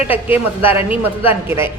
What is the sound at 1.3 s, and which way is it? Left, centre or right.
Speech, centre.